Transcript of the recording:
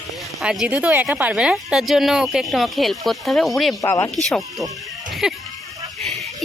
আর জিদু তো একা পারবে না, তার জন্য ওকে একটু আমাকে হেল্প করতে হবে। ওরে বাবা কি শক্ত।